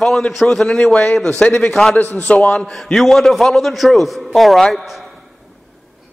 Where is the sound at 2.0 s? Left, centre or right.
Left.